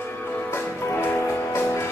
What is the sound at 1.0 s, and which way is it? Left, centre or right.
Music, left.